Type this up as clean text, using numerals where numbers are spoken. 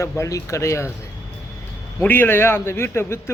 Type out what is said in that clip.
வழி கிடையாது. முடியலையா அந்த வீட்டை விற்று.